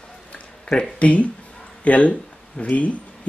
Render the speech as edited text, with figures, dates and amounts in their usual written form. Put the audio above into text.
ఇక్కడ T, L, V,